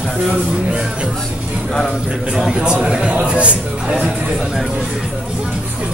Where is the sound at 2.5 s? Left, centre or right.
Right.